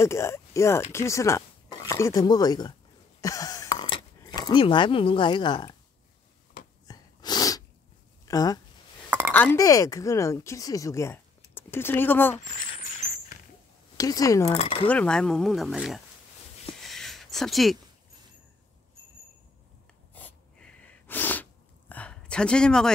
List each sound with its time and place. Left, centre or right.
0.0 s speech: centre
3.2 s a sound: centre
6.9 s sneeze: centre
8.3 s speech: centre
13.9 s speech: centre
14.6 s speech: left
14.9 s speech: centre
16.9 s a sound: centre
20.2 s sneeze: centre